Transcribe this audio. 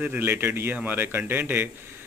Related ये हमारा content है।